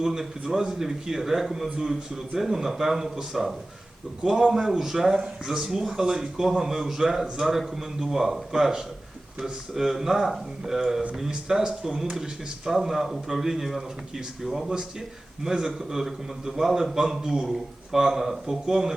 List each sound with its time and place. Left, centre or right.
0.0 s speech: centre
4.2 s speech: right